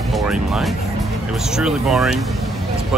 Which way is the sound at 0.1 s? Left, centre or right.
Centre.